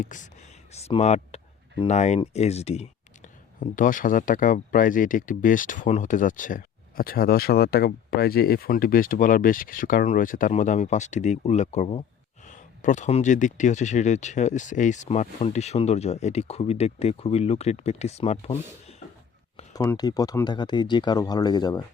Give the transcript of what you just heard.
Smart 9 HD। 10,000 টাকা প্রাইজে এটি একটি বেস্ট ফোন হতে যাচ্ছে। আচ্ছা, 10,000 টাকা প্রাইজে এই ফোনটি বেস্ট বলার বেশ কিছু কারণ রয়েছে, তার মধ্যে আমি পাঁচটি দিক উল্লেখ করব। প্রথম যে দিকটি হচ্ছে সেটি হচ্ছে এই স্মার্টফোনটির সৌন্দর্য। এটি খুবই দেখতে খুবই লুক্রেটিভ একটি স্মার্টফোন। ফোনটি প্রথম দেখাতেই যে কারো ভালো লেগে যাবে।